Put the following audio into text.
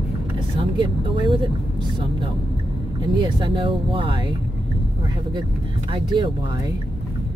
Some get away with it, some don't. And yes, I know why, or have a good idea why.